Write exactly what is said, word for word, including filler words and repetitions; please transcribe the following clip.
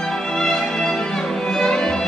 (no speech)